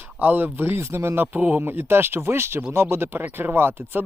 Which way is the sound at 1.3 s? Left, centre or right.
Right.